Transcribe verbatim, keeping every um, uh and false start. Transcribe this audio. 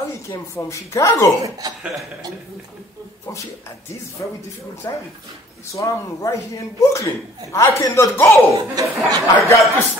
He came from Chicago. From Chicago at this very difficult time. So I'm right here in Brooklyn. I cannot go. I got to.